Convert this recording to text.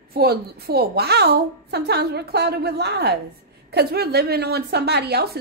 For a while, sometimes we're clouded with lies because we're living on somebody else's.